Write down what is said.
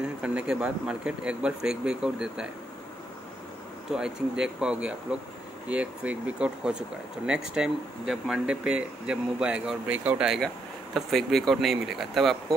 करने के बाद मार्केट एक बार फेक ब्रेकआउट देता है। तो I think देख पाओगे आप लोग, ये एक फेक ब्रेकआउट हो चुका है। तो नेक्स्ट टाइम जब मंडे पे जब मूव आएगा और ब्रेकआउट आएगा तब फेक ब्रेकआउट नहीं मिलेगा, तब आपको।